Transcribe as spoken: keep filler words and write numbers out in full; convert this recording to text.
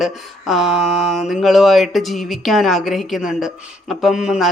നിങ്ങളുമായിട്ട് ജീവിക്കാൻ ആഗ്രഹിക്കുന്നുണ്ട്. അപ്പം.